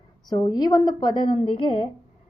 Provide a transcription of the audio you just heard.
So ಈ ಒಂದು ಪದದೊಂದಿಗೆ.